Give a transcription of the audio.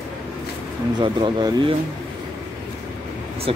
Vamos à drogaria. Essa